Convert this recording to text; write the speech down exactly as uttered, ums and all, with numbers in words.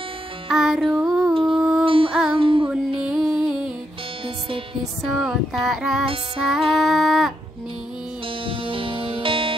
Arum embune isih bisa tak rasane.